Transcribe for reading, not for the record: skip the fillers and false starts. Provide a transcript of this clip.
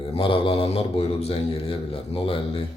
Maraqlananlar buyurub zəng eləyə bilər. 050.